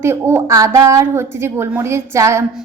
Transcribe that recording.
ও আদা আর হচ্ছে যে গোলমরিচের চা।